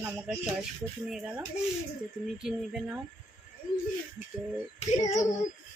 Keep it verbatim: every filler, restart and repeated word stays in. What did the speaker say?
আমাকে চয়েস করতে নিয়ে গেল যে তুমি কি নেবে নাও। তো ওর জন্য।